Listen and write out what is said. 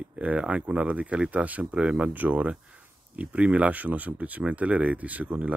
anche una radicalità sempre maggiore. I primi lasciano semplicemente le reti, i secondi